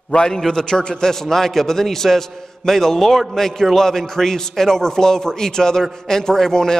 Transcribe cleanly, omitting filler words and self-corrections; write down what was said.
Writing to the church at Thessalonica, but then he says, may the Lord make your love increase and overflow for each other and for everyone